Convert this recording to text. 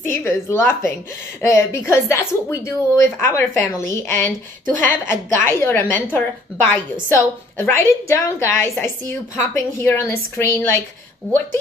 Steve is laughing because that's what we do with our family, and to have a guide or a mentor by you. So write it down, guys. I see you popping here on the screen. Like, what do